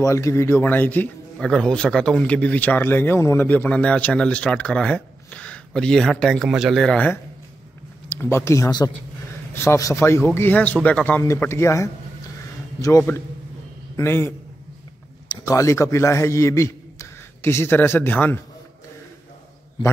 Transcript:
वाल की वीडियो बनाई थी, अगर हो सका तो उनके भी विचार लेंगे। उन्होंने भी अपना नया चैनल स्टार्ट करा है। और ये यहाँ टैंक मजा ले रहा है। बाकी यहाँ सब साफ सफाई हो गई है, सुबह का काम निपट गया है। जो अपनी काली कपिला है ये भी किसी तरह से ध्यान।